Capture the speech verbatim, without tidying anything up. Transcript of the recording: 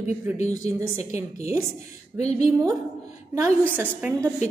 Be produced in the second case will be more. Now you suspend the pitch.